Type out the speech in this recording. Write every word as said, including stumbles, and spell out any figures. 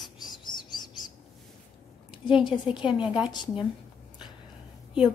Gente, essa aqui é a minha gatinha. E eu